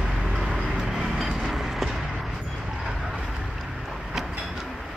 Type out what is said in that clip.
(no speech)